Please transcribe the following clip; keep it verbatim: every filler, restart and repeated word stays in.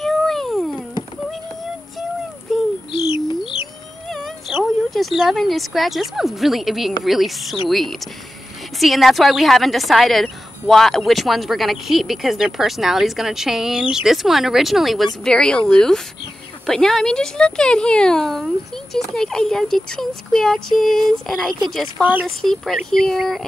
Doing? What are you doing, baby? Yes. Oh, you're just loving to scratch. This one's really being really sweet. See, and that's why we haven't decided what, which ones we're gonna keep, because their personality is gonna change. This one originally was very aloof, but now, I mean, just look at him. He just like, I love the chin scratches, and I could just fall asleep right here.